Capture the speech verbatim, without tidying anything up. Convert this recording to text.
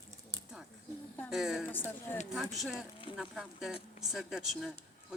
Tak. E, Także naprawdę serdeczne.